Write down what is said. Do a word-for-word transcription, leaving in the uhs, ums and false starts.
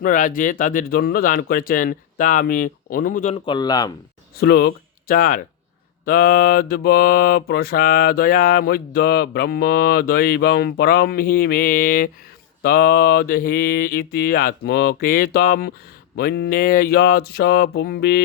আপনারা যে তাদের দণ্ড দান করেছেন তা আমি অনুমোদন করলাম। শ্লোক চার। তদ্ব প্রসাদয়া মধ্য ব্রহ্ম দৈবম পরম হি মে তদ হি ইতি আত্মকৃতম মন্যে যৎ স পুম্বি।